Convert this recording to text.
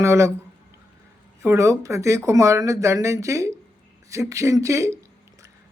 మానవులకు. ఇప్పుడు ప్రతి కుమారుని దండించి శిక్షించి.